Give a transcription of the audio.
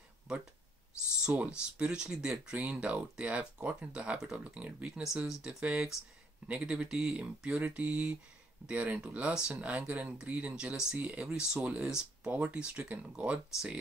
But soul, spiritually, they are drained out. They have got into the habit of looking at weaknesses, defects, negativity, impurity. They are into lust and anger and greed and jealousy. Every soul is poverty stricken. God says.